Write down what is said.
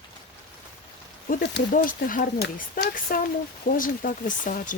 Буде продовжити гарно ріст. Так само кожен так висаджує.